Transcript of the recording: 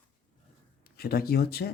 সেটা কি হচ্ছে?